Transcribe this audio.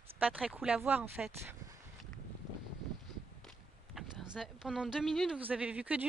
C'est pas très cool à voir en fait. Pendant 2 minutes, vous avez vu que du